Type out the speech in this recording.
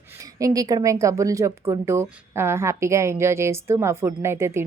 ఇంక ఇక్కడ మేము కబుర్లు చెప్పుకుంటూ హ్యాపీగా ఎంజాయ్ చేస్తూ మా ఫుడ్ని అయితే.